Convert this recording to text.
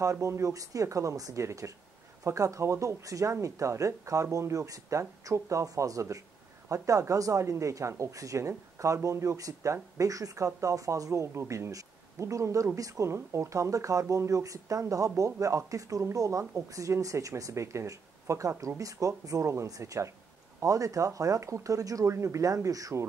Karbondioksiti yakalaması gerekir. Fakat havada oksijen miktarı karbondioksitten çok daha fazladır. Hatta gaz halindeyken oksijenin karbondioksitten 500 kat daha fazla olduğu bilinir. Bu durumda Rubisco'nun ortamda karbondioksitten daha bol ve aktif durumda olan oksijeni seçmesi beklenir. Fakat Rubisco zor olanı seçer. Adeta hayat kurtarıcı rolünü bilen bir şuurla.